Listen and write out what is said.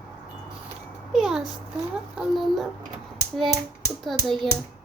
Biraz daha alalım ve bu tadayı.